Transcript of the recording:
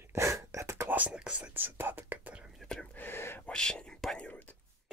Это классная, кстати, цитата, которая мне прям очень импонирует.